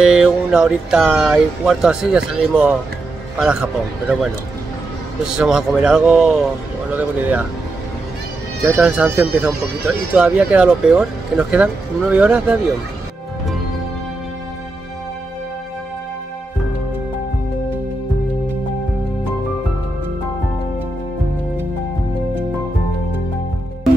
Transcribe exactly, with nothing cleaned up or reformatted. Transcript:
Una horita y cuarto así ya salimos para Japón, pero bueno, no sé si vamos a comer algo o no tengo ni idea. Ya el cansancio empieza un poquito y todavía queda lo peor, que nos quedan nueve horas de avión.